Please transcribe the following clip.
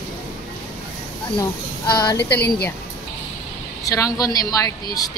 Ano, Little India. Serangoon MRT.